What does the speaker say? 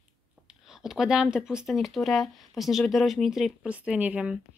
Odkładałam te puste niektóre właśnie, żeby dorobić mitry i po prostu ja nie wiem.